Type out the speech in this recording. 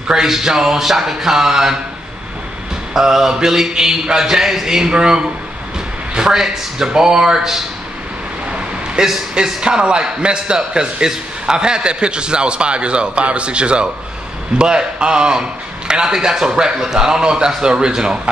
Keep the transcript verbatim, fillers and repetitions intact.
Grace Jones, Chaka Khan, uh, Billy Ing- uh, James Ingram, Prince, DeBarge. It's it's kind of like messed up because it's I've had that picture since I was five years old, five or six years old. But um, and I think that's a replica. I don't know if that's the original.